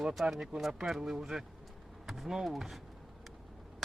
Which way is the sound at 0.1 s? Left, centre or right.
Centre.